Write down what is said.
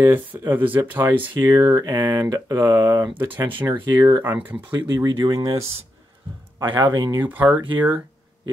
With the zip ties here and the tensioner here, I'm completely redoing this. I have a new part here.